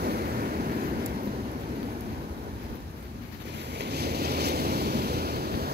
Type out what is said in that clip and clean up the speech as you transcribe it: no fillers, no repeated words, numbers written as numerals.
(no speech)